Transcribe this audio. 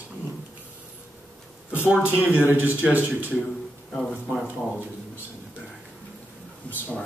The 14 of you that I just gestured to, with my apologies, I'm going to send it back. I'm sorry.